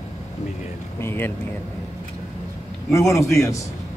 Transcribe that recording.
Miguel. Miguel. Muy buenos días.